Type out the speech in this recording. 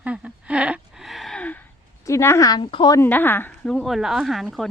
กินอาหารคนนะคะลุงอ้นแล้วอาหารคน